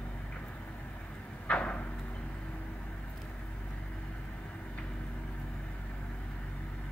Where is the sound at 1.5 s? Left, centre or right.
Left.